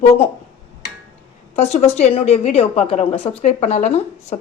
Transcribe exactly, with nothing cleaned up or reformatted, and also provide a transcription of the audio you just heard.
போகும். First first என்னுடைய video பார்க்குறவங்க சப்ஸ்கிரைப் பண்ணலைன்னா.